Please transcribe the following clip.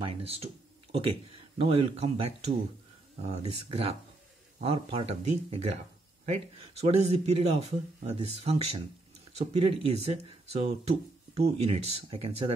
Minus 2. Okay, now I will come back to this graph or part of the graph, right? So what is the period of this function? So period is 2 units. I can say that.